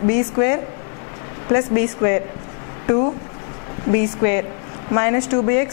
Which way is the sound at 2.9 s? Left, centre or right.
Centre.